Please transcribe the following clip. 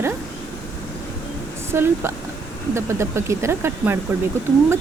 ಸ್ವಲ್ಪ ದಪ್ಪ ದಪ್ಪಕ್ಕೆ ಈ ಥರ ಕಟ್ ಮಾಡ್ಕೊಳ್ಬೇಕು. ತುಂಬ.